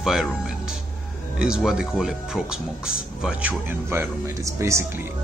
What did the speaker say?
Environment. This is what they call a Proxmox virtual environment. It's basically